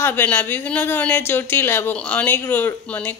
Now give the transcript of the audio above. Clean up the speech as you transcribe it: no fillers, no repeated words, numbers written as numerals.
হবে না। বিভিন্ন ধরনের জটিল এবং অনেক মানে।